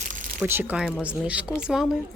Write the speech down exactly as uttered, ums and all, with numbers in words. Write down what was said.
Почекаємо знижку з вами.